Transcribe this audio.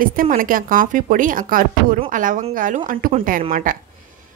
ఇస్తే మనకి ఆ కాఫీ పొడి, ఆ కర్పూరం, ఆ లవంగాలు అంటుకుంటాయి అన్నమాట.